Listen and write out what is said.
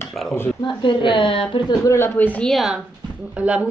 Parole. Ma per tradurre la poesia l'ha avuto.